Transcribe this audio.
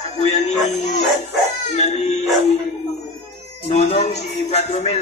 Kuya ni Nonong, si Brad Romel.